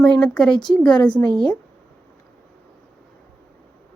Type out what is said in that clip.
मेहनत करायची गरज नाही आहे.